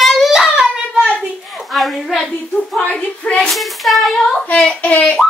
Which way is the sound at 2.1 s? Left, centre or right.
Left.